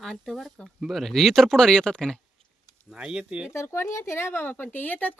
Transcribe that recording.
आलतं बरं का. बरं, इतर पुढारी येतात का नाही? नाही येते. तर कोणी येते ना बाबा, पण ते येतात.